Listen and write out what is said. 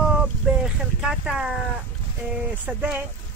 בחלקת השדה.